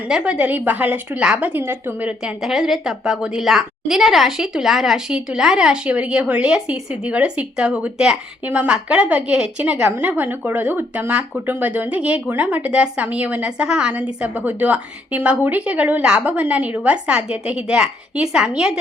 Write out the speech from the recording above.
ಸಂದರ್ಭದಲ್ಲಿ ಬಹಳಷ್ಟು ಲಾಭದಿಂದ ತುಂಬಿರುತ್ತೆ ಅಂತ ಹೇಳಿದ್ರೆ ತಪ್ಪಾಗೋದಿಲ್ಲ. ಮುಂದಿನ ರಾಶಿ ತುಲಾ ರಾಶಿ. ತುಲಾ ರಾಶಿಯವರಿಗೆ ಒಳ್ಳೆಯ ಸಿಹಿ ಸುದ್ದಿಗಳು ಸಿಗ್ತಾ ಹೋಗುತ್ತೆ. ನಿಮ್ಮ ಮಕ್ಕಳ ಬಗ್ಗೆ ಹೆಚ್ಚಿನ ಗಮನವನ್ನು ಕೊಡೋದು ಉತ್ತಮ. ಕುಟುಂಬದೊಂದಿಗೆ ಗುಣಮಟ್ಟದ ಸಮಯವನ್ನು ಸಹ ಆನಂದಿಸಬಹುದು. ನಿಮ್ಮ ಹೂಡಿಕೆಗಳು ಲಾಭವನ್ನ ನೀಡುವ ಸಾಧ್ಯತೆ ಇದೆ. ಈ ಸಮಯದಲ್ಲಿ.